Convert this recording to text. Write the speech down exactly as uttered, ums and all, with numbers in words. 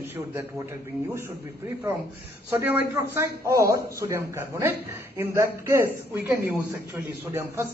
Ensure that water being used should be free from sodium hydroxide or sodium carbonate. In that case, we can use actually sodium phosphate.